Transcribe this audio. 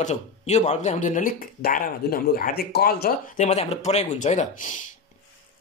गर्छौँ। यो भल्भ चाहिँ हाम्रो जेनरली धारामा जुन हाम्रो हाते कल छ त्यसमा चाहिँ हाम्रो प्रयोग हुन्छ है त।